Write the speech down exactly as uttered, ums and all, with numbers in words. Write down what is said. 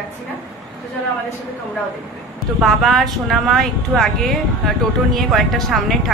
যাচ্ছি না। তো চলো আমাদের সাথে তোমরাও দেখবে। তো বাবা আর সোনামা একটু আগে টোটো নিয়ে কয়েকটা সামনে।